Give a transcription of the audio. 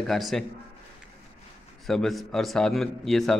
घर से सब। और साथ में ये सालन।